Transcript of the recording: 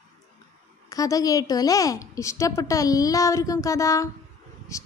കഥ കേട്ടു അല്ലേ? ഇഷ്ടപ്പെട്ടോ എല്ലാവർക്കും കഥ?